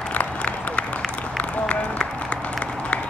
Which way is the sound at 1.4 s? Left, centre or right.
Left.